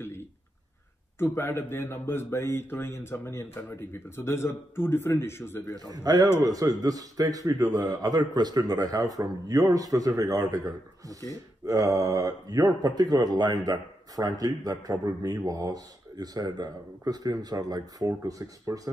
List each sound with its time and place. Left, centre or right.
0.0 s a sound: left
1.2 s speech: left
5.9 s a man's voice: right